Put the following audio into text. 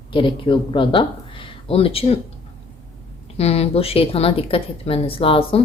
gerekiyor burada. Onun için bu şeytana dikkat etmeniz lazım.